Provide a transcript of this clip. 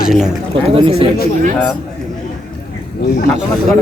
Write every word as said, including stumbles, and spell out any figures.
কত দাম নিছেন?